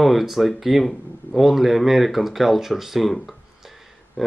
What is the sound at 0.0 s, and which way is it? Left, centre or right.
Speech, centre.